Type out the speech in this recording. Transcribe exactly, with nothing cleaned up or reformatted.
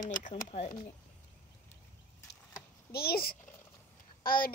Compartment. These are